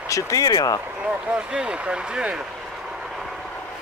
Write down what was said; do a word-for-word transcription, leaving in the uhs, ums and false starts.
Четыре, на? Ну, охлаждение, кондея.